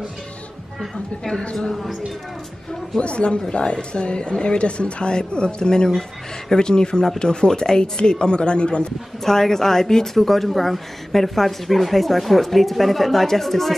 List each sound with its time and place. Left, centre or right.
1.4 s a woman's voice: left
1.7 s speech: centre
3.0 s a woman's voice: left
9.2 s a woman's voice: centre